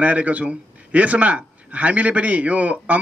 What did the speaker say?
मनाइरहेका छौँ। यसमा हामीले पनि यो।